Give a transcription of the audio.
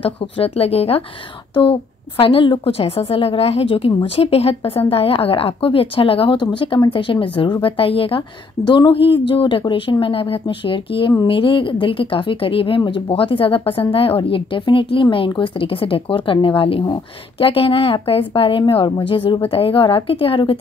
खूबसूरत लगेगा। तो फाइनल लुक कुछ ऐसा सा लग रहा है जो कि मुझे बेहद पसंद आया। अगर आपको भी अच्छा लगा हो तो मुझे कमेंट सेक्शन में ज़रूर बताइएगा। दोनों ही जो डेकोरेशन मैंने आपके साथ में शेयर किए मेरे दिल के काफ़ी करीब है, मुझे बहुत ही ज़्यादा पसंद आए और ये डेफिनेटली मैं इनको इस तरीके से डेकोर करने वाली हूँ। क्या कहना है आपका इस बारे में और मुझे ज़रूर बताइएगा। और आपके त्योहारों के